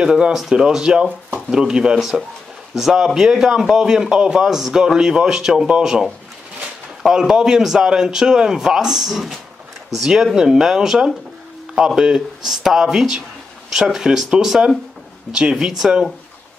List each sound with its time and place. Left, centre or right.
0.0 s a man's voice: centre
15.3 s speech: centre
15.8 s a man's voice: centre